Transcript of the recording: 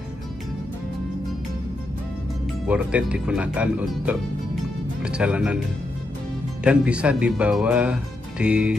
Worth it digunakan untuk perjalanan dan bisa dibawa di